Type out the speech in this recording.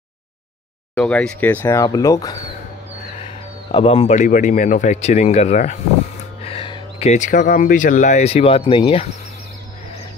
तो गाइस कैसे हैं आप लोग? अब हम बड़ी बड़ी मैन्युफैक्चरिंग कर रहे हैं, केज का काम भी चल रहा है, ऐसी बात नहीं है।